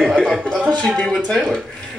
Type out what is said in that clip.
I thought she'd be with Taylor.